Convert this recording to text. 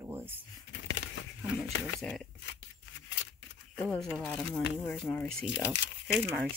It was, how much was that? It was a lot of money. Where's my receipt? Oh, here's my receipt.